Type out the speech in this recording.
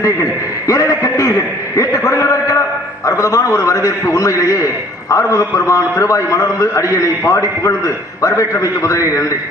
என்ன கண்டீர்கள்? எட்டு குறைகள் இருக்கலாம். அற்புதமான ஒரு வரவேற்பு. உண்மையிலேயே ஆறுமுகப் பெருமான் திருவாய் மலர்ந்து அடியனை பாடி புகழ்ந்து வரவேற்றமைக்கு முதலில் நன்றி.